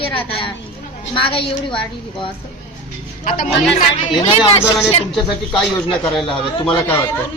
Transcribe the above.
राहत्या, महागाई एवढी वाढली बुवा असं. आता आणि येणाऱ्या आमदाराने तुमच्यासाठी काय योजना करायला हव्या, तुम्हाला काय वाटतं?